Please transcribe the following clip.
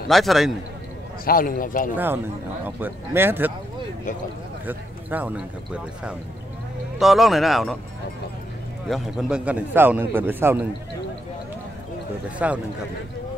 หลายเท่าไหร่นี่ 21 ครับ 21 21 เอาเปิด แม่เถิก เถิกครับ เถิก 21 ครับ เปิดไว้ 21 ต่อรองหน่อยนะเอาเนาะ ครับ ครับ เดี๋ยวให้เพิ่นเบิ่งกันนี่ 21 เปิดไว้ 21 เปิดไว้ 21 ครับ